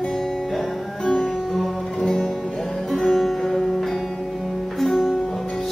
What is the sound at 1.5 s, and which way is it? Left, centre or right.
Guitar, centre.